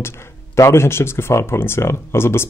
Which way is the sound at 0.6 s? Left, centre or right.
Left.